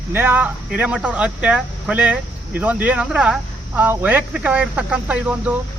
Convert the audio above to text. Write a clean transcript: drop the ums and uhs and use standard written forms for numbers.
ನೇಹಾ ಹಿರೇಮಠ ಅವ್ರ ಹತ್ಯೆ, ಕೊಲೆ ಇದೊಂದು ಏನಂದ್ರೆ ವೈಯಕ್ತಿಕವಾಗಿರ್ತಕ್ಕಂಥ ಇದೊಂದು.